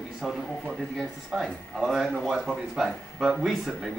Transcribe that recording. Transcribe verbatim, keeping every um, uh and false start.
We sold an awful lot of Disney games to Spain, and I don't know why it's popular in Spain, but recently.